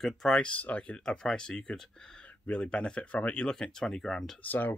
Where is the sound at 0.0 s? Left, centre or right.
Centre.